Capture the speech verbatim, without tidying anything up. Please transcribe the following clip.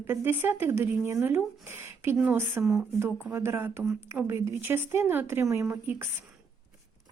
п'ять десятих дорівнює нулю. Підносимо до квадрату обидві частини, отримаємо х.